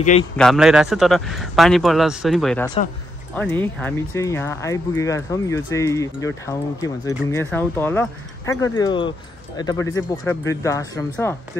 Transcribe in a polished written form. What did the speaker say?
निकै घाम लागिरहेछ तर पानी पर्ला जस्तो नि भइरहेछ। अनि हामी चाहिँ यहाँ आइपुगेका छौँ। यो चाहिँ यो ठाउँ के भन्छ, ढुङ्गेसाउ तल ठ्याक्क त्यो यतापट्टि चाहिँ पोखरा वृद्ध आश्रम छ।